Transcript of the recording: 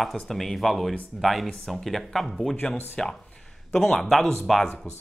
Datas também e valores da emissão que ele acabou de anunciar. Então vamos lá, dados básicos.